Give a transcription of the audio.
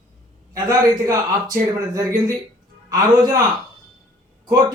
యథారీతిగా of చేయడం అనేది జరిగింది. ఆ రోజున కోర్టు.